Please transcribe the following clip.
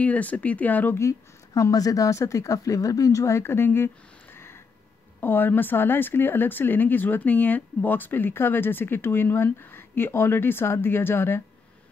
Recipe तैयार होगी। हम मज़ेदार सा तीखा फ्लेवर भी इंजॉय करेंगे। और मसाला इसके लिए अलग से लेने की ज़रूरत नहीं है, बॉक्स पे लिखा हुआ है जैसे कि 2 in 1, ये ऑलरेडी साथ दिया जा रहा है।